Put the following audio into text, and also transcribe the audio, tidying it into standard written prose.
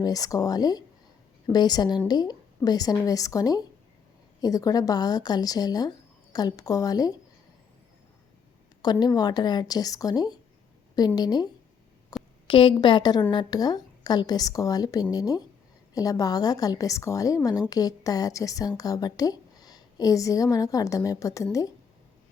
వేసుకోవాలి. బేసన్ అండి, బేసన్ వేసుకొని ఇది కూడా బాగా కలిసేలా కలుపుకోవాలి. కొన్ని వాటర్ యాడ్ చేసుకొని పిండిని కేక్ బ్యాటర్ ఉన్నట్టుగా కలిపేసుకోవాలి. పిండిని ఇలా బాగా కలిపేసుకోవాలి. మనం కేక్ తయారు చేస్తాం కాబట్టి ఈజీగా మనకు అర్థమైపోతుంది.